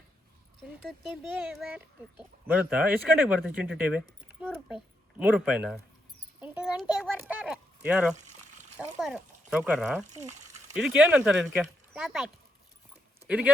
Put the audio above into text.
Chintu TV ಬರ್ತೈತೆ. ಬರುತ್ತಾ? ಎಷ್ಟು ಗಂಟೆಗೆ ಬರುತ್ತೆ ಚಿಂಟು ಟಿವಿ? 3 ರೂಪಾಯಿ. 3 ರೂಪಾಯಿನಾ? 8 ಗಂಟೆಗೆ ಬರ್ತಾರೆ. ಯಾರು? ಸೌಕರು. ಸೌಕರ. ಇದಕ್ಕೆ ಏನಂತಾರೆ ಇದಕ್ಕೆ? ಲಾಪಾಟ್. ಇದಕ್ಕೆ.